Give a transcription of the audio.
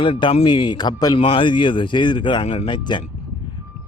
Dummy கப்பல் மாதிரி அது செய்திருக்கிறாங்க நினைச்சேன்.